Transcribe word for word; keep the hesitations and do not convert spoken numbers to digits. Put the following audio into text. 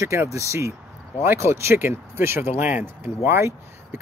Chicken of the sea. Well, I call chicken fish of the land. And why?